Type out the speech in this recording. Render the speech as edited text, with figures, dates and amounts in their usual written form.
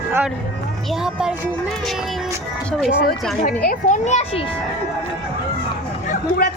আর यहाँ पर हूँ मैं। সব এসে জানি। এই ফোন নিয়ে আসিস।